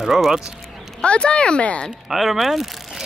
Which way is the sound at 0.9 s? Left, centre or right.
Centre.